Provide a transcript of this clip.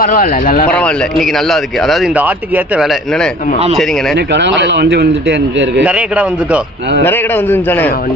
பரவாயில்ல, நல்லா பரவாயில்ல, இன்னைக்கு நல்லா இருக்கு. அதாவது இந்த ஆட்டுக்கு ஏத்த விலை என்னண்ணே? சரிங்கண்ணே. கடை நல்லா வந்துட்டே இருந்துட்டே இருக்கு. நிறைய கடை வந்துருக்கோ? நிறைய கடை வந்துருந்துச்சானே?